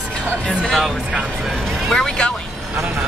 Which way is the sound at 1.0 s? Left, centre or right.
Centre.